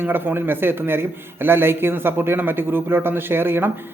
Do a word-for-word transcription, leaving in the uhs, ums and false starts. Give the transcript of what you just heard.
നിങ്ങളുടെ ഫോണിൽ മെസ്സേജ് എത്തുന്നതായിരിക്കും. എല്ലാം ലൈക്ക് ചെയ്ത് സപ്പോർട്ട് ചെയ്യണം. മറ്റ് ഗ്രൂപ്പിലോട്ടൊന്ന് ഷെയർ ചെയ്യണം.